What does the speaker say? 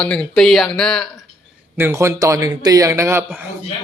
หนึ่งเตียงนะ หนึ่งคนต่อหนึ่งเตียงนะครับ